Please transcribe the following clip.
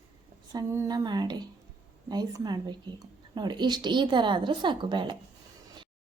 ಸಣ್ಣ ಮಾಡಿ ನೈಸ್ ಮಾಡಬೇಕೀಗ. ನೋಡಿ, ಇಷ್ಟು ಈ ಥರ ಆದರೆ ಸಾಕು ಬೇಳೆ.